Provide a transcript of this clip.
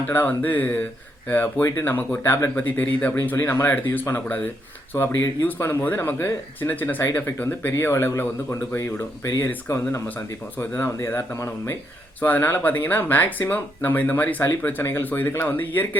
வந்து போயிட்டு நமக்கு ஒரு டேப்லெட் பற்றி தெரியுது அப்படின்னு சொல்லி நம்மளா எடுத்து யூஸ் பண்ணக்கூடாது. ஸோ அப்படி யூஸ் பண்ணும்போது நமக்கு சின்ன சின்ன சைடு எஃபெக்ட் வந்து பெரிய அளவில் வந்து கொண்டு போய் விடும், பெரிய ரிஸ்க்கை வந்து நம்ம சந்திப்போம். ஸோ இதுதான் வந்து யதார்த்தமான உண்மை. ஸோ அதனால பார்த்தீங்கன்னா மேக்ஸிமம் நம்ம இந்த மாதிரி சளி பிரச்சனைகள், ஸோ இதுக்கெல்லாம் வந்து இயற்கை.